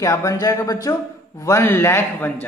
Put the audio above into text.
क्या बन जाएगा बच्चों, 1 लाख बन जाएगा।